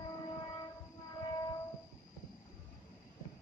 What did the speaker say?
(no speech)